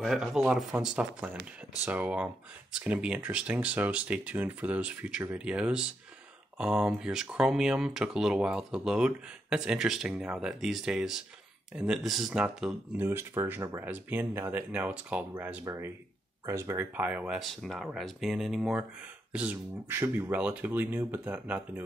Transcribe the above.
I have a lot of fun stuff planned, so it's going to be interesting, so stay tuned for those future videos. Here's Chromium, took a little while to load. That's interesting now that these days, and this is not the newest version of Raspbian, now it's called Raspberry Pi OS and not Raspbian anymore. This should be relatively new, but not the newest.